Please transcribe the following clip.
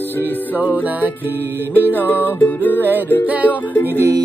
しそうな君の震える手を握。